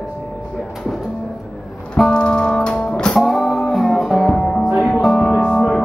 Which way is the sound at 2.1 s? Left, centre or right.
Centre.